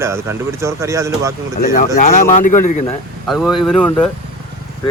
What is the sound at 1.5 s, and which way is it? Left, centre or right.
A man's voice, left.